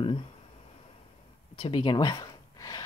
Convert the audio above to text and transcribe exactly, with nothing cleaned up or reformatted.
to begin with.